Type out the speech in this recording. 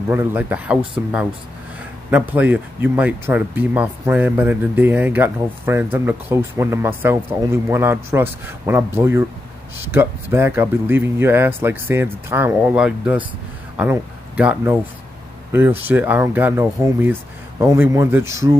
Running like the house of mouse. Now player, you might try to be my friend, but at the day I ain't got no friends. I'm the close one to myself, the only one I trust. When I blow your scuts back, I'll be leaving your ass like sands of time, all like dust. I don't got no real shit. I don't got no homies. The only ones that true.